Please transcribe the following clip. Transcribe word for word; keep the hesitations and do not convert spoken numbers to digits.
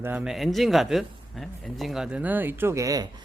그 다음에 엔진 가드, 예, 엔진 가드는 이쪽에.